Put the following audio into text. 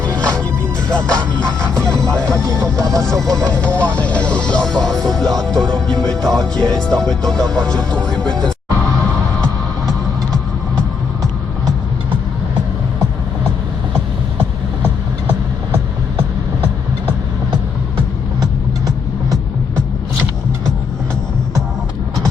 Niewinnych latami. W firmach takiego dla was odwołane. To dla was od lat to robimy, tak jest, aby dodawać otuchy, by ten